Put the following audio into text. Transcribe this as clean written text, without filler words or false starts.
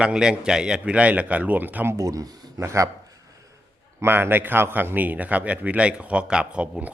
ลังแรงใจแอดวิไลและก็ร่วมทำบุญนะครับ มาในคราวครั้งนี้นะครับแอดวิไลก็ขอกราบขอบบุญ